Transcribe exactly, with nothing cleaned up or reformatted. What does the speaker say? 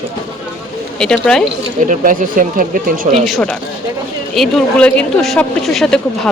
এটার প্রাইস? এটার প্রাইসও সেম থাকবে তিনশো টাকা। তিনশো টাকা। এই দুলগুলো কিন্তু সব কিছুর সাথে খুব ভালো।